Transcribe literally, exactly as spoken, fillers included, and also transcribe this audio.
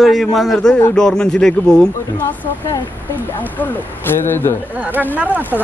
കഴിയുമ്പോൾ നേരത്ത് ഡോർമൻസിലേക്ക് പോകും. ഒരു മാസമൊക്കെ ആയിട്ടുള്ളൂ. ഏത് ഇത്? റണ്ണർ നട്ടതാ.